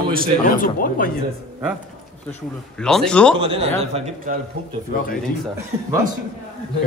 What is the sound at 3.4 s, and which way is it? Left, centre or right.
Speech, centre.